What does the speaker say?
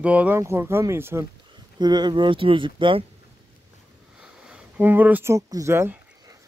Doğadan korkan bir insan. Şöyle börtü böcekten. Ama burası çok güzel.